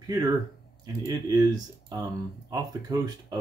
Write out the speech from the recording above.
Pewter, and it is off the coast